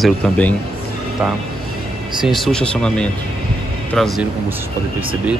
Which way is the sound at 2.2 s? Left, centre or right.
Centre.